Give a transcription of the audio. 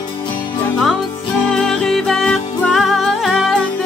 J'avancerai vers toi.